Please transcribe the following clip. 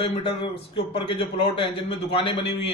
Metre के ऊपर के जो प्लॉट हैं जिनमें दुकानें बनी हुई हैं।